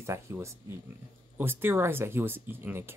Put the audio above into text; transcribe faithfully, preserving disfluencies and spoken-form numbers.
That he was eaten. It was theorized that he was eaten.